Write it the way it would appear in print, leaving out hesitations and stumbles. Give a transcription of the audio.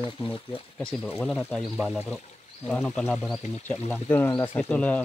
Mutya. Kasi bro, wala na tayong bala, bro. Paano panlaban natin, mutya na lang. Ito na lang last natin. Ito lang.